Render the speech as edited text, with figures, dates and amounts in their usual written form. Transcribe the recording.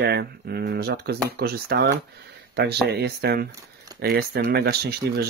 Rzadko z nich korzystałem, także jestem mega szczęśliwy,